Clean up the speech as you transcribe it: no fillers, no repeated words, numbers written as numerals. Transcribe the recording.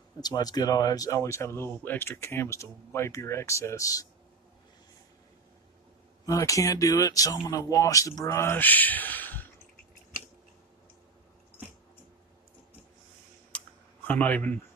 That's why it's good to always, always have a little extra canvas to wipe your excess. But I can't do it, so I'm going to wash the brush. I'm not even